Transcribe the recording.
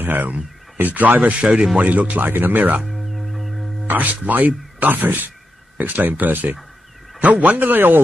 Home, his driver showed him what he looked like in a mirror. "Bust my buffers!" exclaimed Percy. "No wonder they all